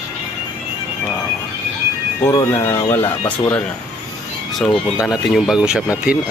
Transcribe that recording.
Wow. Puro na wala, basura na. So punta natin yung bagong shop natin.